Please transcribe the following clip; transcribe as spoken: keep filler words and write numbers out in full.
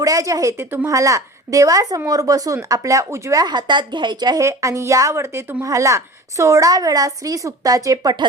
जे आहे ते तुम्हाला देवासमोर बसून आपल्या उजव्या हातात घ्यायचे आहे आणि यावर ते तुम्हाला सोळा वेळा श्री सुक्ताचे पठण.